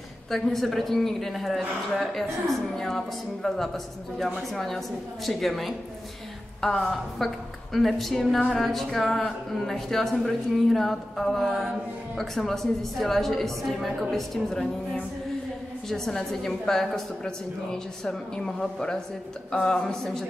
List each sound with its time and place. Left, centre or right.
0.3 s speech: centre
8.4 s a woman's voice: centre
8.6 s a woman's voice: centre